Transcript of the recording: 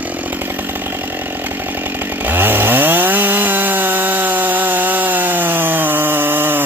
(no speech)